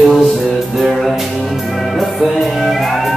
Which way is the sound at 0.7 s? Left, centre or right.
Centre.